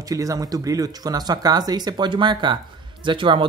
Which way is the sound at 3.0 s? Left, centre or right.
Right.